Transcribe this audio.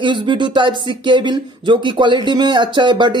USB to type C cable जो कि quality में अच्छा है, बट।